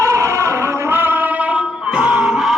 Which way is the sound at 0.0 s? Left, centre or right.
Right.